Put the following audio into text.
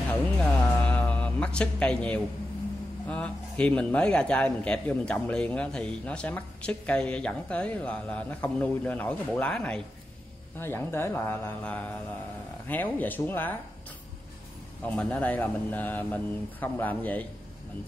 Hưởng mất sức cây nhiều. Đó, khi mình mới ra chai mình kẹp vô mình trồng liền đó, thì nó sẽ mất sức cây, dẫn tới là nó không nuôi nổi cái bộ lá này, nó dẫn tới là héo và xuống lá. Còn mình ở đây là mình không làm vậy, mình.